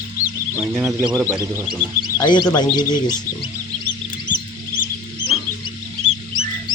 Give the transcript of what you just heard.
ভাঙ্গে না দিলে পরে বাইরে পারতো না। আইয়ে তো ভাঙ্গিয়ে দিয়ে গেছে।